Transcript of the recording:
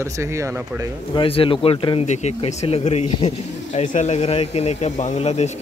से ही आना पड़ेगा। गाइस ये लोकल ट्रेन देखिए कैसे लग रही है, ऐसा लग रहा है कि नहीं क्या बांग्लादेश।